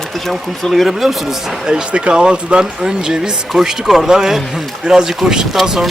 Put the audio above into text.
Muhteşem kumsalı görebiliyor musunuz? İşte kahvaltıdan önce biz koştuk orada ve birazcık koştuktan sonra.